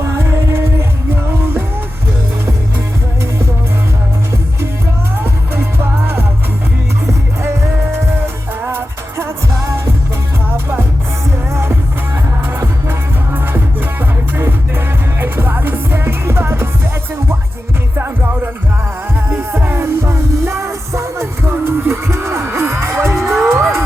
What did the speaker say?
เหงาเหลือเกินไม่มีใครโทรมาขึ้นรถไฟฟ้าที่ BTS แอบหาทางต้องพาไปเสีย ไอ้บาริเซ่บาริเซ่จังหวะอย่างนี้แฟนเราเดินมา มีแฟนบอลหน้าซ้ายมันคนอยู่ข้างหลัง วัยรุ่น